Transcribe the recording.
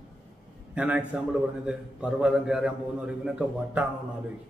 ഞാൻ ആ എക്സാമ്പിൾ പറഞ്ഞത് പർവ്വതം കയറാൻ പോകുന്നവർ ഇവനൊക്കെ വട്ടാണോ എന്ന് ആലോചിക്കും.